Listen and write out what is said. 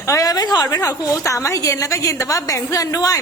เอ้ยไม่ถอดไม่ถอดครูอุตส่าห์มาให้เย็นแล้วก็เย็นแต่ว่าแบ่งเพื่อนด้วย